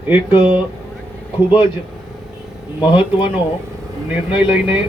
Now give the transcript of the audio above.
એક ખૂબ જ મહત્વનો નિર્ણય લઈને.